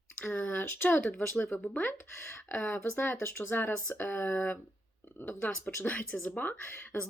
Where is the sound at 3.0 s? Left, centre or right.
Left.